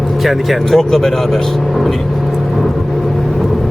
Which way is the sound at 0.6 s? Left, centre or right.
Centre.